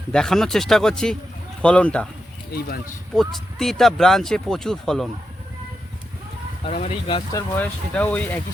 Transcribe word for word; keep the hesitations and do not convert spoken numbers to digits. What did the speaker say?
দেখানোর চেষ্টা করছি ফলনটা। এই বাঞ্চ। প্রতিটা ব্রাঞ্চে প্রচুর ফলন। আর আমার এই গাছটার বয়স, এটাও ওই একই।